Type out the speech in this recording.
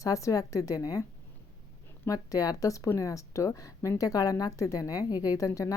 ಸಾಸಿವೆ ಹಾಕ್ತಿದ್ದೇನೆ. ಮತ್ತು ಅರ್ಧ ಸ್ಪೂನಿನಷ್ಟು ಮೆಂತ್ಯಕಾಳನ್ನು ಹಾಕ್ತಿದ್ದೇನೆ. ಈಗ ಇದನ್ನು ಚೆನ್ನಾಗಿ.